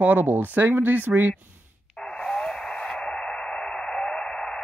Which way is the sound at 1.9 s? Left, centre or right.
Centre.